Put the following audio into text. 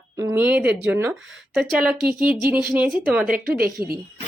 মেয়েদের জন্য। তো চলো কি কি জিনিস নিয়েছি তোমাদের একটু দেখিয়ে দিই।